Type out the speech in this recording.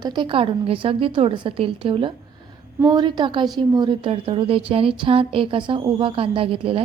ते काढून घ्यायचं. अगदी थोडंसं तेल ठेवलं, मोहरी टाकायची, मोहरी तडतडू द्यायची आणि छान एक असा उभा कांदा घेतलेला आहे.